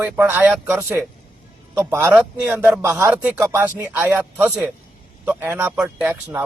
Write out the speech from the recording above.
પણ આયાત કરશે તો ભારતની અંદર બહારથી કપાસની આયાત થશે તો એના પર ટેક્સ ના.